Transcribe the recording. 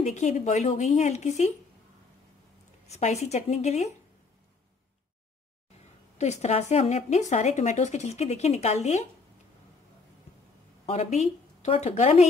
देखिए अभी बॉईल हो गई हैं हल्की सी स्पाइसी चटनी के लिए। तो इस तरह से हमने अपने सारे टोमेटोज के छिलके देखिए निकाल लिए और अभी थोड़ा गर्म है।